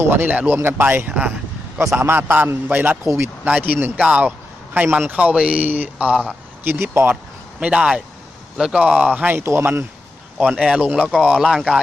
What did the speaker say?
ตัวนี่แหละรวมกันไป ก็สามารถต้านไวรัสโควิด -19 19 ให้มันเข้าไป กินที่ปอดไม่ได้ แล้วก็ให้ตัวมันอ่อนแอลงแล้วก็ร่างกาย